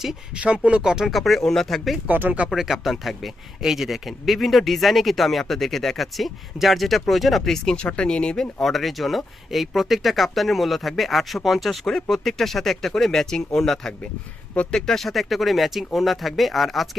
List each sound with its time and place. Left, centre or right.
0.3 s speech: right
0.8 s speech: centre
1.1 s speech: centre
2.0 s speech: right
2.5 s speech: centre
7.8 s speech: left
8.6 s speech: centre